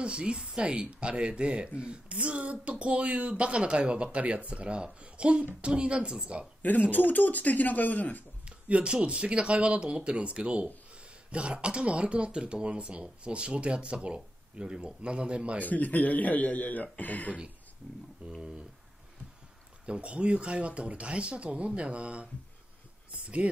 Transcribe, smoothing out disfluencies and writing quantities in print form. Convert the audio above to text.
子一切あれで、ずーっとこういうバカな会話ばっかりやってたから、本当になんつうんですか。いやでも超知的な会話じゃないですか。いや、超知的な会話だと思ってるんですけど、だから頭悪くなってると思いますもん。その仕事やってた頃よりも、7年前より。いやいやいやいやいやいや。本当に。うん。でもこういう会話って俺大事だと思うんだよな。すげえ。